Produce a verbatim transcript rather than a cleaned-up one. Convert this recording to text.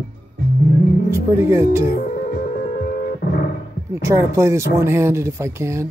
Looks pretty good too. I'm gonna try to play this one-handed if I can.